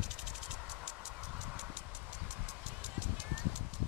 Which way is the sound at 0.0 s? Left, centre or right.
Centre.